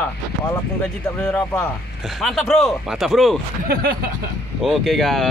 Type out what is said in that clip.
Walaupun gaji tak berapa. Mantap, bro. Mantap, bro. Oke, guys.